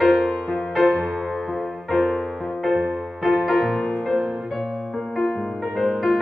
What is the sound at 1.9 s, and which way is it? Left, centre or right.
Music, centre.